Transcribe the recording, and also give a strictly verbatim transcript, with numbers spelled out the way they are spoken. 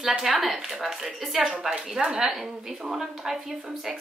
Laterne gebastelt. Ist ja schon bald wieder, ne? In wie vielen Monaten? Drei, vier, fünf, sechs?